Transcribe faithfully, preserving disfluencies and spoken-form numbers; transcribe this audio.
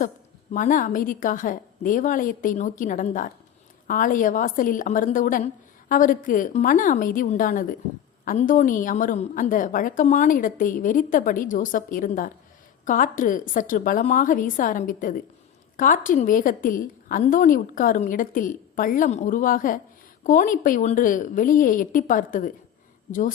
மன அமைதிக்காக தேவாலயத்தை நோக்கி நடந்தார். ஆலய வாசலில் அமர்ந்தவுடன் அவருக்கு மன அமைதி உண்டானது. அந்தோணி அமரும் அந்த வழக்கமான இடத்தை வெறித்தபடி ஜோசப் இருந்தார். காற்று சற்று பலமாக வீச ஆரம்பித்தது. காற்றின் வேகத்தில் அந்தோணி உட்காரும் இடத்தில் பள்ளம் உருவாக கோணிப்பை ஒன்று வெளியே எட்டி பார்த்தது. ஜோசப்.